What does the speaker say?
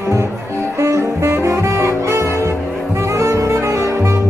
(no speech)